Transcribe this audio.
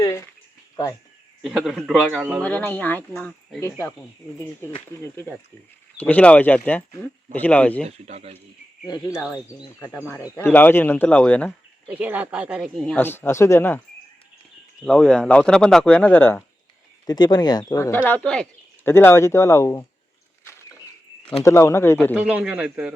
काय? यात डोळा काढला. मला नाही आहेत ना, ते टाकून उरली तरी ते जातील. ती कशी लावायची आत्या? हं? कशी लावायची? तशी टाकायची. ही अशी लावायची, खटा मारायचा. ती लावायची, नंतर लावूया ना. कशाला काय करायची ही? असू दे ना, लावूया. लावताना पण दाखवूया ना जरा. ते ते पण घ्या ते बघा. आता लावतोय. कधी लावायची तेव्हा लावू, नंतर लावू ना काहीतरी. आताच लावून घ्या नाही तर.